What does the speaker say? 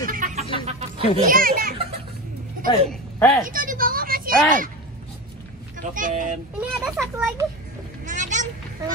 Iya ada. Hei, hei. Itu di bawah masih ada. Kapten. Ini ada satu lagi. Mang Adang.